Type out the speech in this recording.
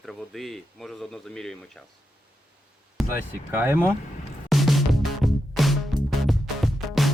Води, може, заодно замірюємо час. Засікаємо.